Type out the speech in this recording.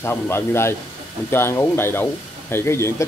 Xong mình gọi như đây, mình cho ăn uống đầy đủ thì cái diện tích.